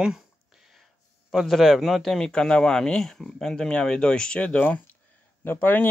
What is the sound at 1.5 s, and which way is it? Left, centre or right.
A man's voice, centre.